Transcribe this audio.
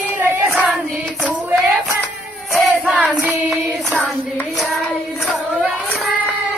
के सांझी कुएं पे, सांझी सांझी आई।